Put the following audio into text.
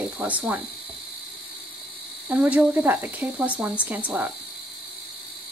Plus 1. And would you look at that, the k plus 1's cancel out.